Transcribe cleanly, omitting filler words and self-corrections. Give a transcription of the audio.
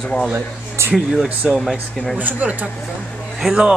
Wallet. Dude, you look so Mexican right now. We should go to Taco Bell. Hello.